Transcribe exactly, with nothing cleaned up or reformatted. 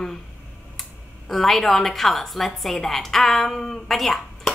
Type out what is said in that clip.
Lighter on the colors, let's say that. Um, but yeah.